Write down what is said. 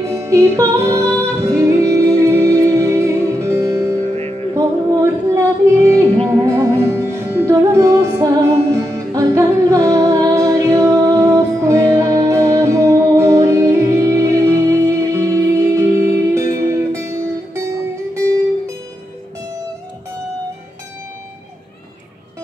Y por ti, por la vía dolorosa, al Calvario fue a morir.